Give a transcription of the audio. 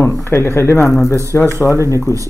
خیلی خیلی ممنون، بسیار سوال نیکوست.